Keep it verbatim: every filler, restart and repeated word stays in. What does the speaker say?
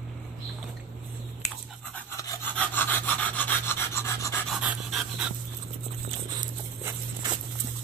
(no speech)